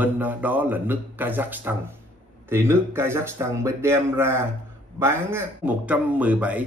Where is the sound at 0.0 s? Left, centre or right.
Centre.